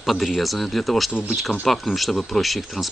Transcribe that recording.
Подрезаны для того, чтобы быть компактными, чтобы проще их транспортировать.